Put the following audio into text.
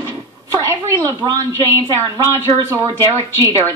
For every LeBron James, Aaron Rodgers, or Derek Jeter,